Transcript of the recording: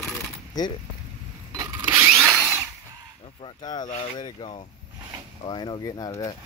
Hit it. Them front tires are already gone. Oh, I ain't no getting out of that.